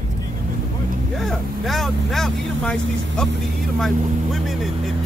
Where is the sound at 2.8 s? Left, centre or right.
Right.